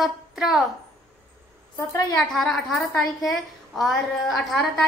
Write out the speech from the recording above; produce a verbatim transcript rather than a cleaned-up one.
सत्रह सत्रह या अठारह अठारह तारीख है और अठारह तारीख।